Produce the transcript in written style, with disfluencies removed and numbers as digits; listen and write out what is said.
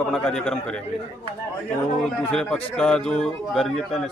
अपना कार्यक्रम करेंगे। तो दूसरे पक्ष का जो घर ये पहले।